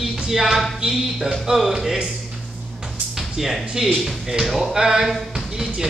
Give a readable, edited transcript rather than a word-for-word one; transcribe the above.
1加1的2x 减 t ln 1减。